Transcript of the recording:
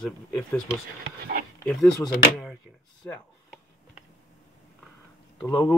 If this was American itself. The logo.